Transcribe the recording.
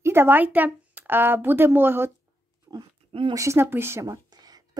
І давайте будемо його щось напишемо.